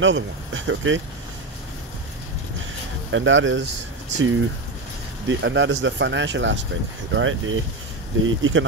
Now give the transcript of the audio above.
Another one, okay? And that is the financial aspect, right? The economic.